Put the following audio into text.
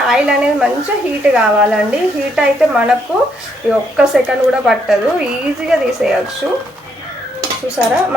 Oil అనేది మంచిగా heat కావాలండి. హీట్ అయితే మనకు ఒక్క సెకండ్ కూడా పట్టదు, ఈజీగా తీసేయచ్చు. చూసారా?